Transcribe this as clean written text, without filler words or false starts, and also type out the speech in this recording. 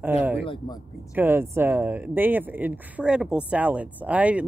Yeah, we like MOD Pizza. Because they have incredible salads. I